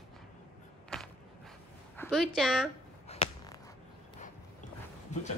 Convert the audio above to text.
ブーちゃん。ブーちゃん。